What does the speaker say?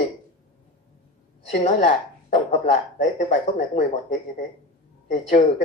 Xin nói lại, tổng hợp lại đấy, cái bài thuốc này có 11 vị như thế thì trừ cái.